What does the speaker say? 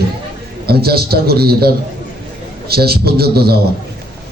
আমি চেষ্টা করি এটার শেষ পর্যন্ত যাওয়ার।